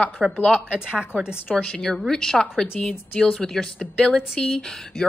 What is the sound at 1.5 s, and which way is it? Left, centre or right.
A woman's voice, centre.